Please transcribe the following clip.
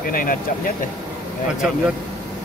Cái này là chậm nhất rồi. À, chậm nhất.